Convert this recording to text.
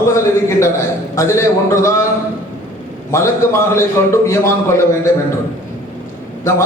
இருக்கின்றன. அதிலே ஒன்றுதான் மலக்குமார்களை கொண்டும் ஈமான் கொள்ள வேண்டும் என்று. இந்த